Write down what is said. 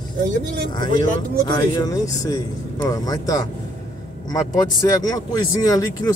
Eu ainda me lembro que foi do lado do motorista. Aí eu nem sei. Ó, mas tá. Mas pode ser alguma coisinha ali que não.